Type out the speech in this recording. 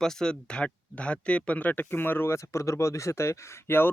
10 ते 15% मर रोगाचा प्रादुर्भाव दिसत आहे. यावर.